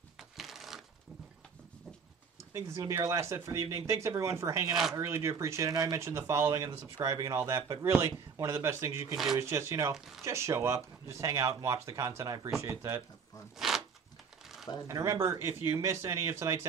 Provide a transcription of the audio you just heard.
I think this is going to be our last set for the evening. Thanks, everyone, for hanging out. I really do appreciate it. I know I mentioned the following and the subscribing and all that, but really, one of the best things you can do is just show up, just hang out and watch the content. I appreciate that. Have fun. Fun. And remember, if you miss any of tonight's